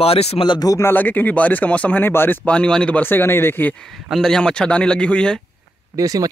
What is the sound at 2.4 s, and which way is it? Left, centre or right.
Speech, centre.